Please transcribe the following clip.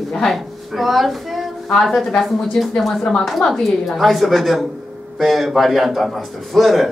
Hai. Altfel trebuia să muncim să demonstrăm acum că e la Hai să vedem pe varianta noastră, fără.